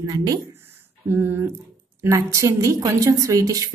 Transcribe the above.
అండి. నచ్చింది. కొంచెం స్వీటిష్.